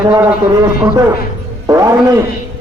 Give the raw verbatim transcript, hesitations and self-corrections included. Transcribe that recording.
ధన్యవాదాలు తెలియజేసుకుంటూ వారిని.